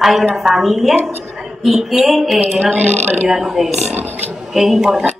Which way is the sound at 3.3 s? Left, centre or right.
Centre.